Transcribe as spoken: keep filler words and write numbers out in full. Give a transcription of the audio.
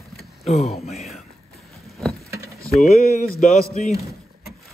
Oh man. So it is dusty.